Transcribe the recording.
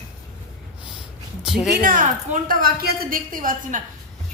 ছেড়ে না, কোনটা বাকি আছে দেখতেই পাচ্ছি না।